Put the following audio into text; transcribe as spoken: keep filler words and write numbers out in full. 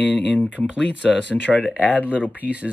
and completes us and try to add little pieces.